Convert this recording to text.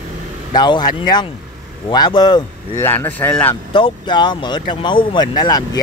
Đậu hạnh nhân, quả bơ là nó sẽ làm tốt cho mỡ trong máu của mình, nó làm giảm.